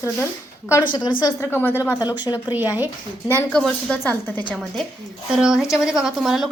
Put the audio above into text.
दल काढू शकतो, कारण सहस्त्र कमळदल माता लक्ष्मीला प्रिय आहे. ज्ञानकमळ सुद्धा चालतं त्याच्यामध्ये. तर ह्याच्यामध्ये बघा तुम्हाला.